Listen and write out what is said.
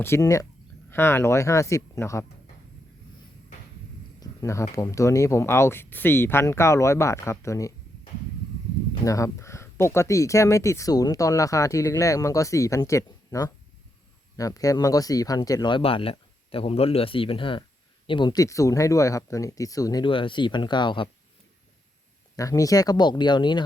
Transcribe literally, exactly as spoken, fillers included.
ชิ้นเนี้ยห้าร้อยห้าสิบนะครับ นะครับผมตัวนี้ผมเอา สี่พันเก้าร้อย บาทครับตัวนี้ นะครับ ปกติแค่ไม่ติดศูนย์ตอนราคาทีแรกๆมันก็ สี่พันเจ็ดร้อยเนาะ นะครับแค่มันก็ สี่พันเจ็ดร้อย บาทแล้ว แต่ผมลดเหลือ สี่พันห้าร้อย นี่ผมติดศูนย์ให้ด้วยครับตัวนี้ติดศูนย์ให้ด้วย สี่พันเก้าร้อย ครับ นะมีแค่กระบอกเดียวนี้นะ